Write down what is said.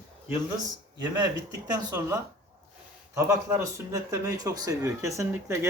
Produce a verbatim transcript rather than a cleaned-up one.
Yıldız yemeği bittikten sonra tabakları sünnetlemeyi çok seviyor. Kesinlikle.